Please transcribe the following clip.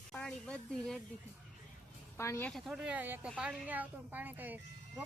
પાણી બધું રેડ દીધું. પાણી હેઠે થોડું, એક તો પાણી નહીં આવતું, પાણી તો.